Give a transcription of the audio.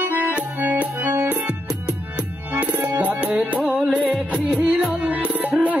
দাঁতে তোলে খিলল।